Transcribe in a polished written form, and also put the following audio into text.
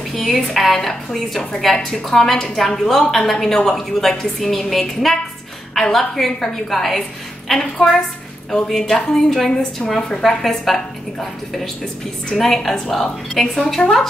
And please don't forget to comment down below and let me know what you would like to see me make next. I love hearing from you guys. And of course, I will be definitely enjoying this tomorrow for breakfast, but I think I'll have to finish this piece tonight as well. Thanks so much for watching.